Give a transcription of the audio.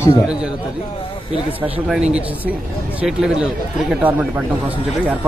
చేయడం జరుగుతుంది. వీళ్ళకి స్పెషల్ ట్రైనింగ్ ఇచ్చేసి state level cricket tournament పెట్టడం కోసం చెప్పి ఏర్పాటు.